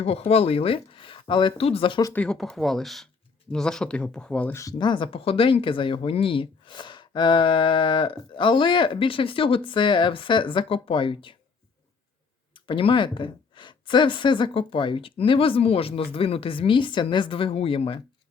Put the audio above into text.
Його хвалили, але тут за що ж ти його похвалиш? Ну, за що ти його похвалиш? Да? За походеньки, за його? Ні. Але більше всього це все закопають. Понімаєте? Це все закопають. Невозможно здвинути з місця несдвигуєме.